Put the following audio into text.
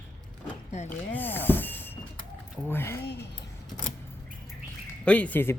ได้แล้ว โอ้ย เฮ้ย 40